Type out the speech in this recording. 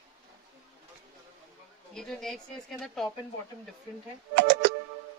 ये जो नेक्स्ट है इसके अंदर top and bottom different है।